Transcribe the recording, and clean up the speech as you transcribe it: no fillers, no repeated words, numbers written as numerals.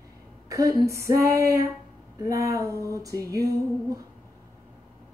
Couldn't say out loud to you.